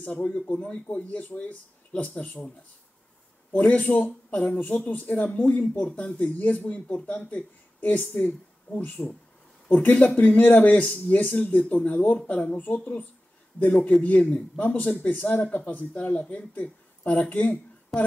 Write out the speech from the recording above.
Desarrollo económico, y eso es las personas. Por eso, para nosotros era muy importante y es muy importante este curso, porque es la primera vez y es el detonador para nosotros de lo que viene. Vamos a empezar a capacitar a la gente. ¿Para qué? Para